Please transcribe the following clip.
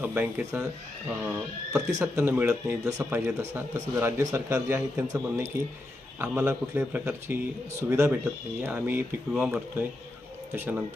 बँकेचा प्रतिसाद त्यांना मिळत नाही जसा पाहिजे तसा. तसंच राज्य सरकार जे आहे त्यांचं म्हणणं आहे की आम्हाला कुठल्याही प्रकारची सुविधा भेटत नाही आहे, आम्ही पीक विमा भरतो आहे, त्याच्यानंतर.